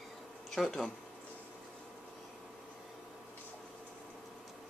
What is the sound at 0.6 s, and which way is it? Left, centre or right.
Speech, centre.